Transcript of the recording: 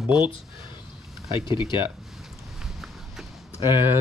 Bolts. Hi, kitty cat. And